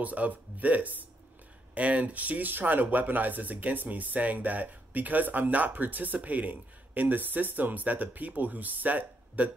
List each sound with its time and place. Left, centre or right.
0.0 s speech: right